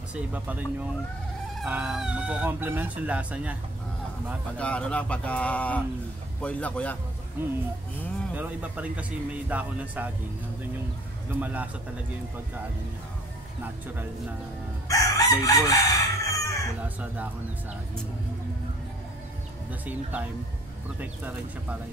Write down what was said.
Kasi iba pa rin yung magko-complement yung lasa niya. Diba? Pagka ano lang, pagka foil lang, kuya. Pero iba pa rin kasi may dahon ng saging. Nandun yung lumalasa talaga yung pagka ano niya, natural na flavor mula sa dahon ng saging. At the same time, protekta rin siya para.